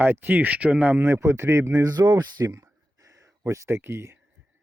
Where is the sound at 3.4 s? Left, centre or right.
Right.